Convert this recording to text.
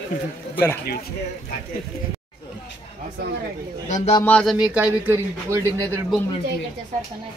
चला. धंदा माझा, मी काय बी करीन, वर्डीत नाही तर बोंबलून ठेवीन.